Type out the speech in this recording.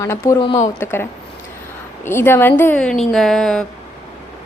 மனப்பூர்வமாக ஒத்துக்கிறேன். இதை வந்து நீங்கள்.